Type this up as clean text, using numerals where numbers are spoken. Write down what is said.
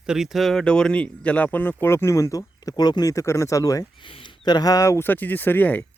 तर इथं डवरणी, ज्याला आपण कोळपणी म्हणतो, तर कोळपणी इथं करणं चालू आहे. तर हा ऊसाची जी सरी आहे.